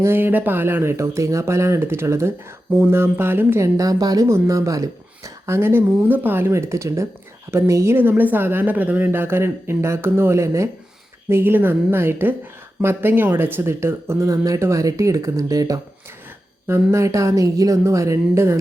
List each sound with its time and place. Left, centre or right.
0.0 s speech: right
3.6 s a woman's voice: right
4.3 s speech: right
8.1 s speech: right
16.6 s speech: right